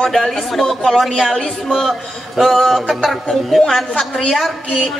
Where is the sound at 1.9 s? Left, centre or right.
Centre.